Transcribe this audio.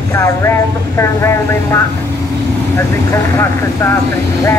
Car one full rolling lap as they come past the start, and it's